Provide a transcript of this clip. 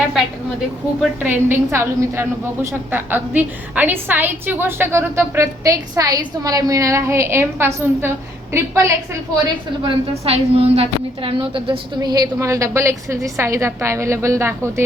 पॅटर्नमध्ये खूप ट्रेंडिंग चालू मित्रांनो, बघू शकता अगदी. आणि साईजची गोष्ट करू तर प्रत्येक साईज तुम्हाला मिळणार आहे. एम पासून तर XXXL, 4XL पर्यंत साईज मिळून जाते मित्रांनो. तर जसे तुम्ही हे तुम्हाला XXLची साईज आता अवेलेबल दाखवते.